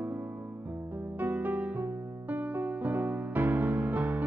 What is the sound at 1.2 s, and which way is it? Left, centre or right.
Music, right.